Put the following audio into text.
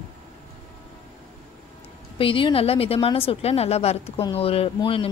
இப்போ இதையும் நல்லா மிதமான சூட்டில் நல்லா வறுத்துக்கோங்க. ஒரு 3